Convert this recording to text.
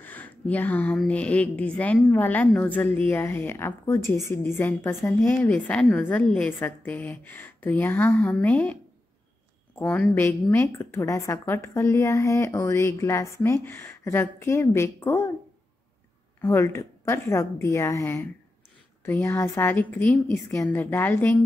यहाँ हमने एक डिज़ाइन वाला नोज़ल लिया है, आपको जैसी डिज़ाइन पसंद है वैसा नोज़ल ले सकते हैं। तो यहाँ हमें कॉर्न बैग में थोड़ा सा कट कर लिया है और एक ग्लास में रख के बैग को होल्ड पर रख दिया है। तो यहाँ सारी क्रीम इसके अंदर डाल देंगे।